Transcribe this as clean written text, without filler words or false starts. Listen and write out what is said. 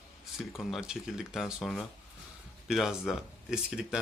Silikonlar çekildikten sonra biraz da eskidikten